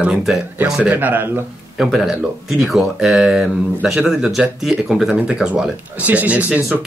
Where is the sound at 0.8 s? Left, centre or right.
Right.